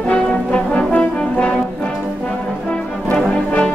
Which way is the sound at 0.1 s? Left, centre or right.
Left.